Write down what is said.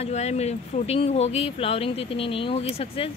जो है फ्रूटिंग होगी, फ्लावरिंग तो इतनी नहीं होगी सक्सेस।